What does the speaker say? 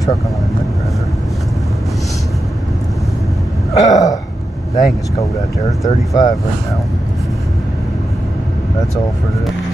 Truck alignment, rather. Dang, it's cold out there. 35 right now. That's all for today.